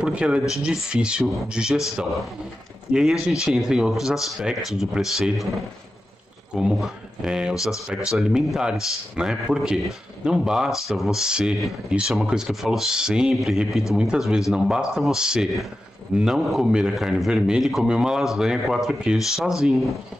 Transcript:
Porque ela é de difícil digestão. E aí a gente entra em outros aspectos do preceito, como os aspectos alimentares, né? Por quê? Não basta você, isso é uma coisa que eu falo sempre, repito muitas vezes, não basta você não comer a carne vermelha e comer uma lasanha quatro queijos sozinho.